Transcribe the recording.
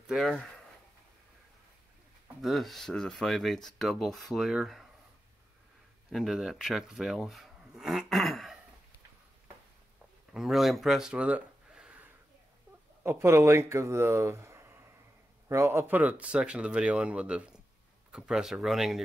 There. This is a 5/8 double flare into that check valve. I'm really impressed with it. I'll put a link of the, well, I'll put a section of the video in with the compressor running, and you